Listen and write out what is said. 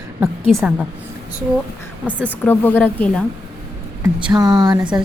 नक्की सांगा. सो मस्त स्क्रब वगैरे केला, छान असा.